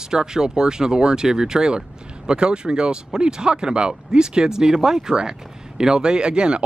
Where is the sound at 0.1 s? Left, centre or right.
Right.